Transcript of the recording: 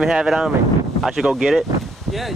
Have it on me. I should go get it? Yeah.